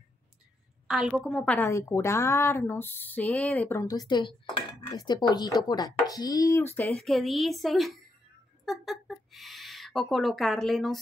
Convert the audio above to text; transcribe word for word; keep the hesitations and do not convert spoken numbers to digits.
Algo como para decorar, no sé, de pronto este, este pollito por aquí, ¿ustedes qué dicen? O colocarle, no